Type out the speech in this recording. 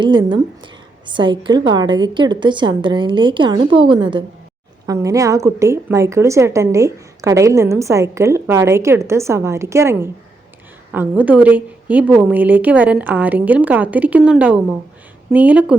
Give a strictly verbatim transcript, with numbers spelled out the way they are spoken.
നിന്നും സൈക്കിൾ വാടകയ്ക്കെടുത്ത് ചന്ദ്രനിലേക്കാണ് പോകുന്നത്. അങ്ങനെ ആ കുട്ടി മൈക്കിളു ചേട്ടന്റെ കടയിൽ നിന്നും സൈക്കിൾ വാടകയ്ക്കെടുത്ത് സവാരിക്കിറങ്ങി. അങ്ങു ദൂരെ ഈ ഭൂമിയിലേക്ക് വരാൻ ആരെങ്കിലും കാത്തിരിക്കുന്നുണ്ടാവുമോ? നീലക്കു.